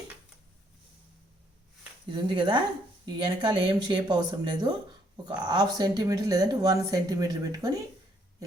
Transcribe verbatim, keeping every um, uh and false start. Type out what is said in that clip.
ఇది ఉంది కదా, ఈ వెనకాల ఏం షేప్ అవసరం లేదు. ఒక హాఫ్ సెంటీమీటర్ లేదంటే వన్ సెంటీమీటర్ పెట్టుకొని.